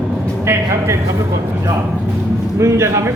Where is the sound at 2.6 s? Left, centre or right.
Right.